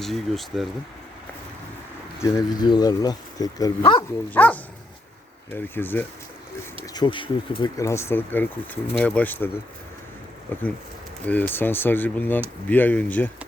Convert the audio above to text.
Gösterdim. Gene videolarla tekrar birlikte olacağız. Herkese çok şükür köpekler hastalıkları kurtulmaya başladı. Bakın Sansarcı bundan bir ay önce.